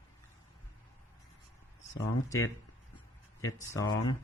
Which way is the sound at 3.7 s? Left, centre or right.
Centre.